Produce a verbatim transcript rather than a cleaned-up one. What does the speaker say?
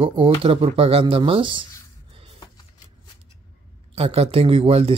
Otra propaganda más. Acá tengo igual de